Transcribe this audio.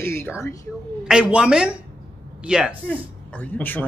Are you a woman? Yes. Are you